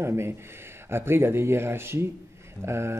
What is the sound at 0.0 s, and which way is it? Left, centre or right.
Speech, right.